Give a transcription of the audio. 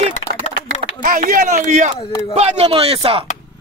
Ariel Henry a pa dwe manyen sa.